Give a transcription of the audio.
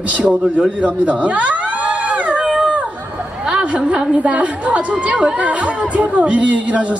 MC가 오늘 열일합니다. 아, 감사합니다. 또 맞춰 뛰어볼까요? 최고. 미리 얘기를 하셨.